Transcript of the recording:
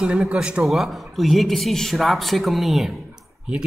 लेने में कष्ट होगा, तो ये किसी श्राप से कम नहीं है, ये।